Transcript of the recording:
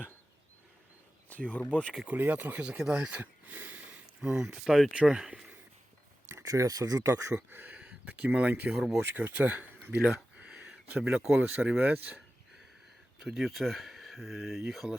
Ці горбочки, колія трохи закидається. О, питають, що я саджу так, що такі маленькі горбочки. Це біля колеса рівець. Тоді це їхала.